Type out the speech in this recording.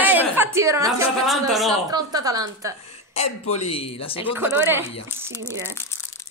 Infatti era un attimo Un'altra Atalanta, no. Un'altra volta Atalanta. Empoli, la seconda Il colore maglia. è simile.